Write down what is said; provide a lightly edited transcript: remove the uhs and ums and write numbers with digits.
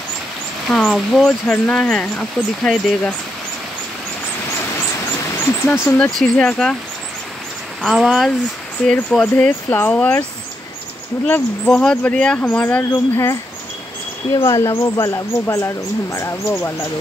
हाँ, वो झरना है, आपको दिखाई देगा। कितना सुंदर चिड़िया का आवाज़, पेड़ पौधे, फ्लावर्स, मतलब बहुत बढ़िया। हमारा रूम है ये वाला, वो वाला रूम हमारा, वो वाला रूम।